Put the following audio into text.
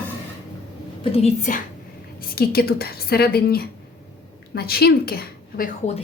Подивіться, скільки тут всередині начинки виходить.